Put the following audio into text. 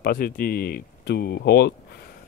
Capacity to hold.